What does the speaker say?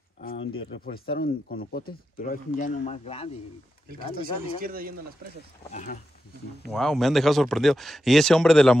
A donde reforestaron con ocotes, pero es un llano más grande. El que está hacia la izquierda yendo a las presas. Ajá. Wow, me han dejado sorprendido. Y ese hombre de la